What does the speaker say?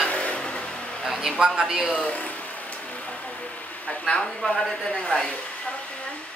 Nah, nyimpang ka dieu. Rek naon nyimpang ka dieu teh, Neng Rayu? Karopingan.